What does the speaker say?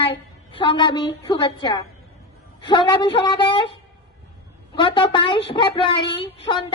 সংগ্রামী শুভেচ্ছা। সংগ্রামী সমাবেশ গত 22 ফেব্রুয়ারি সন্ধ্যা।